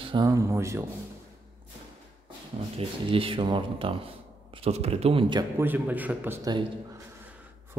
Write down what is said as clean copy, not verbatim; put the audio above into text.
Санузел. Смотрите, здесь еще можно там что-то придумать, джакузи большой поставить.